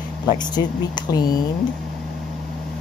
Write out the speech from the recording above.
Likes to be cleaned.